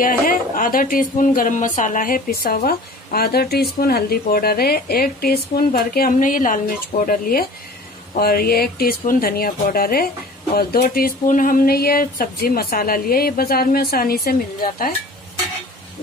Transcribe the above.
है आधा टीस्पून गरम मसाला है पिसा हुआ, आधा टीस्पून हल्दी पाउडर है, 1 टीस्पून भर के हमने ये लाल मिर्च पाउडर लिए और ये 1 टीस्पून धनिया पाउडर है और 2 टीस्पून हमने ये सब्जी मसाला लिए। ये बाज़ार में आसानी से मिल जाता है।